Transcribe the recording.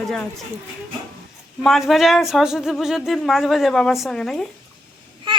ভাজা আছে, মাছ ভাজা। সরস্বতী পুজোর দিন মাছ ভাজা বাবার সঙ্গে নাকি?